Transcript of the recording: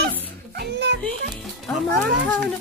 Aman Tanrım.